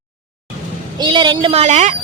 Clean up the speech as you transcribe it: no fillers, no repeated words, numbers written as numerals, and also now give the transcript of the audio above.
இதுல 2 மாலை.